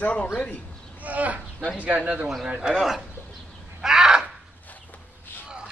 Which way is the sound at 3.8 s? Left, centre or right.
Centre.